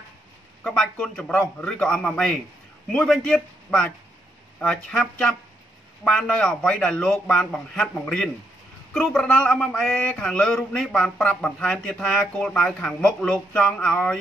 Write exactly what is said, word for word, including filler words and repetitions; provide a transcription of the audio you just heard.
ក្បាច់គុណចម្រុះឬក៏ M M A។ មួយវិញទៀតបាទឆាប់ចាប់បាននៅអ្វីដែលលោកបានបង្ហាត់បង្រៀន។ គ្រូប្រដាល់ M M A ខាងលើរូបនេះបានប្រាប់បន្ថែមទៀតថាគោលដៅខាងមុខលោកចង់ឲ្យ